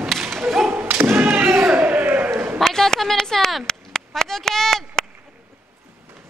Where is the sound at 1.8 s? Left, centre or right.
Right.